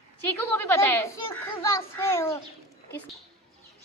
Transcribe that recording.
चीकू को भी पता है। किस?